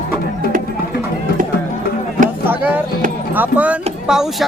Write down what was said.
सागर, आपण पाहू शकता.